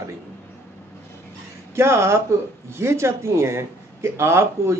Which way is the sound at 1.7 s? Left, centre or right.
Right.